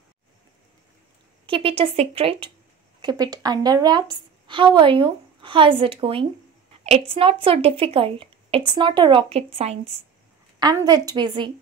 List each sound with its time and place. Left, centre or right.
1.4 s a woman's voice: right